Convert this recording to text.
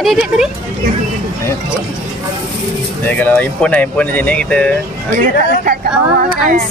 Dia tadi? Ya, kalau handphone lah, handphone di sini kita Boleh letak-lekat kat bawah kan. I.